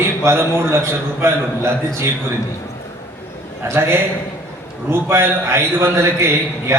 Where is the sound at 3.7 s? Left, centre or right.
Right.